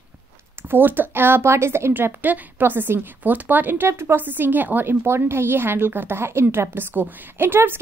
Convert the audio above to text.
Fourth part is the interrupt processing. Fourth part interrupt processing है और important है, ये हैंडल करता है इंटरप्ट्स को। इंटरप्ट्स।